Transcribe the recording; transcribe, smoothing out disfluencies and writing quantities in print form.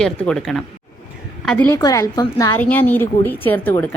ചേർത്ത് കൊടുക്കണം. അതിലേക്കൊരല്പം നാരങ്ങാ നീര് കൂടി ചേർത്ത് കൊടുക്കണം.